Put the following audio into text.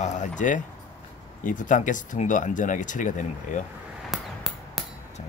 이제 이 부탄가스통도 안전하게 처리가 되는 거예요. 자,